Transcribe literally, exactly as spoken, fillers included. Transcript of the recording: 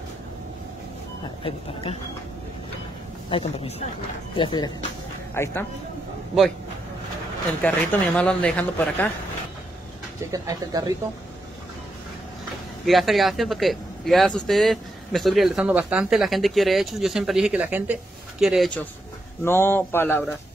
Ahí voy para acá. Ay, con permiso. Gracias, gracias. Ahí está. Voy. El carrito, mi mamá lo anda dejando por acá. Chequen, ahí está el carrito. Gracias, gracias, porque gracias a ustedes me estoy realizando bastante. La gente quiere hechos. Yo siempre dije que la gente quiere hechos, no palabras.